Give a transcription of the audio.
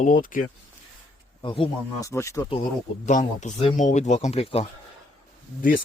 Колодки. Гума у нас 24-го року Dunlop зимовий, два комплекта. Диск.